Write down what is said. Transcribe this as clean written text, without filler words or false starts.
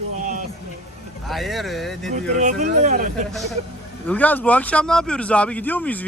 Hayır, ne diyorsunuz? Ilgaz, bu akşam ne yapıyoruz abi? Gidiyor muyuz?